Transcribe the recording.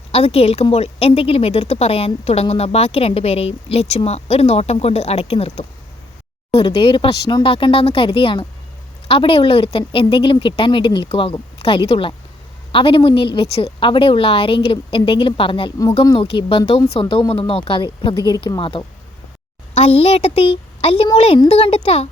അത് കേൾക്കുമ്പോൾ എന്തെങ്കിലും എതിർത്ത് പറയാൻ തുടങ്ങുന്ന ബാക്കി രണ്ടുപേരെയും ലച്ചുമ്മ ഒരു നോട്ടം കൊണ്ട് അടക്കി നിർത്തും. വെറുതെ ഒരു പ്രശ്നം ഉണ്ടാക്കണ്ടെന്ന് കരുതിയാണ്. അവിടെയുള്ള ഒരുത്തൻ എന്തെങ്കിലും കിട്ടാൻ വേണ്ടി നിൽക്കുവാകും കലി തുള്ളാൻ. അവന് മുന്നിൽ വെച്ച് അവിടെയുള്ള ആരെങ്കിലും എന്തെങ്കിലും പറഞ്ഞാൽ മുഖം നോക്കി ബന്ധവും സ്വന്തവുമൊന്നും നോക്കാതെ പ്രതികരിക്കും മാധവ്. അല്ലേട്ടത്തി, അല്ലിമോളെ എന്ത് കണ്ടിട്ടാ?